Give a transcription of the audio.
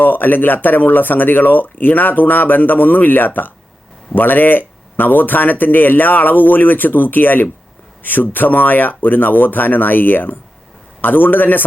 അല്ലെങ്കിൽ അത്തരമുള്ള സംഗതികളോ ഇണ തുണ ബന്ധമൊന്നുമില്ലാത്ത വളരെ നവോത്ഥാനത്തിന്റെ എല്ലാ അളവുകോല് വെച്ച് തൂക്കിയാലും ശുദ്ധമായ ഒരു നവോത്ഥാന നായികയാണ്. അതുകൊണ്ട് തന്നെ.